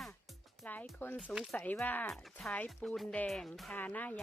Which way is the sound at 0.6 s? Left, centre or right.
Left.